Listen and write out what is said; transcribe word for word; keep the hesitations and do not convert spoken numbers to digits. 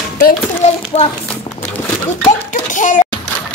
পেন্সিলের বক্স। এটা একটু খেলো।